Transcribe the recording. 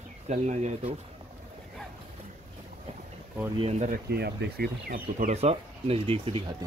चल ना जाए तो। और ये अंदर रखी है, आप देख सकते हैं। आपको थोड़ा सा नज़दीक से दिखाते हैं।